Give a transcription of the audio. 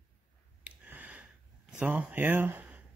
So, yeah.